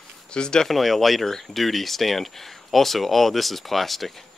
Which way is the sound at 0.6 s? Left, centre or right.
Centre.